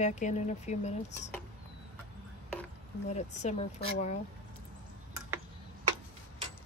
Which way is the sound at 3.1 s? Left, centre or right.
Left.